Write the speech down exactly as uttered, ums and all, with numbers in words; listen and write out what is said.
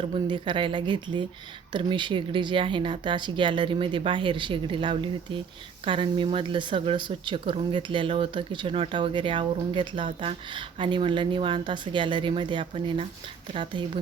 बुंदी करायला घेतली. तर मी शेगडी जी आहे ना, तर अशी गॅलरीमध्ये बाहेर शेगडी लावली होती, कारण मी मधलं सगळं स्वच्छ करून घेतलेलं होतं, किचन ओटा वगैरे आवरून घेतला होता आणि म्हणलं निवांत असं गॅलरीमध्ये आपण आहे ना, तर आता ही बुंदी.